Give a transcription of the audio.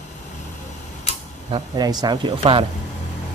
Đó, đây là ánh sáng chế độ pha này.